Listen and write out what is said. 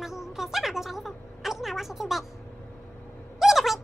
My hair, because y'all blow dry hair, so I mean, you know, I wash it too, but you get the point.